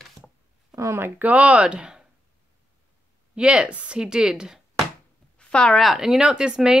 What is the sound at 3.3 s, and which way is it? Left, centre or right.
Speech, centre.